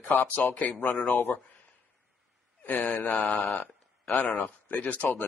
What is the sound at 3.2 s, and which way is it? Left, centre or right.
Mantra, centre.